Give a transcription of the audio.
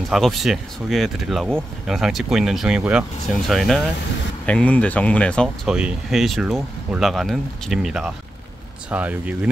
작업실 소개해 드리려고 영상 찍고 있는 중이고요. 지금 저희는 백문대 정문에서 저희 회의실로 올라가는 길입니다. 자, 여기.